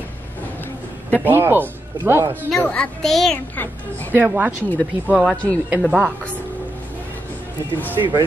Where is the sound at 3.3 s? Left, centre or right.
Left.